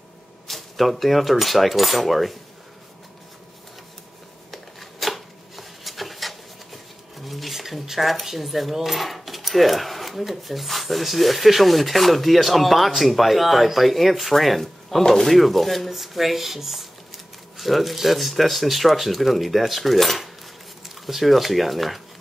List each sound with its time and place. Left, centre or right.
0.5 s speech: centre
4.5 s a sound: centre
15.2 s speech: centre